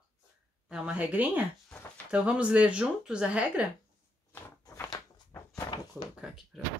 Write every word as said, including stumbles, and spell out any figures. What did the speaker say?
É uma regrinha? Então, vamos ler juntos a regra? Vou colocar aqui para